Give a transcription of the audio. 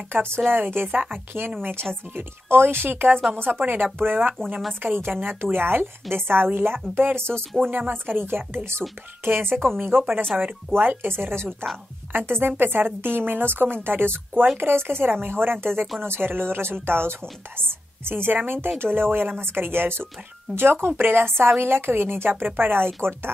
Cápsula de belleza aquí en Mechas Beauty. Hoy, chicas, vamos a poner a prueba una mascarilla natural de sábila versus una mascarilla del súper. Quédense conmigo para saber cuál es el resultado. Antes de empezar, dime en los comentarios cuál crees que será mejor antes de conocer los resultados juntas. Sinceramente, yo le voy a la mascarilla del súper. Yo compré la sábila que viene ya preparada y cortada.